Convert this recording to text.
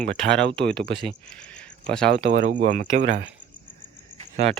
ઠાર આવતો હોય તો પછી પાછા આવતા વાર ઉગવામાં કેવરાવે. 60.